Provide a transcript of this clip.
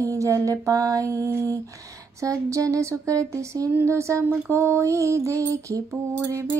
जल पाई। सज्जन सुकृत सिंधु सम कोई, देखी पूर्व।